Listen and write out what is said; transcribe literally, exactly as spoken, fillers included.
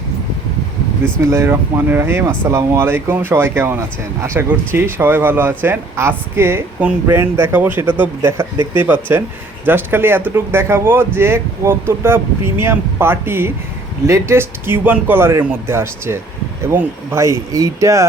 বিসমিল্লাহির রহমানির রহিম। আসসালামু আলাইকুম, সবাই কেমন আছেন? আশা করছি সবাই ভালো আছেন। আজকে কোন ব্র্যান্ড দেখাবো সেটা তো দেখা দেখতেই পাচ্ছেন। জাস্ট খালি এতটুকু দেখাবো যে কতটা premium party latest Cuban কলারের মধ্যে আসছে। এবং ভাই, এইটা।